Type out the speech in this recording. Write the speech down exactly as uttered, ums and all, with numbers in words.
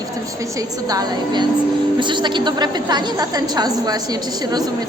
W tym świecie i co dalej, więc myślę, że takie dobre pytanie na ten czas właśnie, czy się rozumie,